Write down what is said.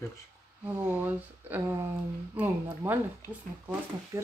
Персик. Вот. Ну, нормально, вкусно, классно.